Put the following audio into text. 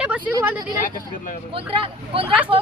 ಬಸ್ಸಿಗೆ ಒಂದು ದಿನ. ಕುಂದ್ರ.